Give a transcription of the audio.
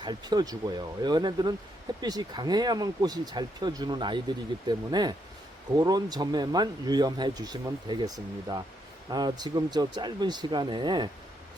잘 펴주고요. 얘네들은 햇빛이 강해야만 꽃이 잘 펴주는 아이들이기 때문에 그런 점에만 유념해 주시면 되겠습니다. 지금 저 짧은 시간에.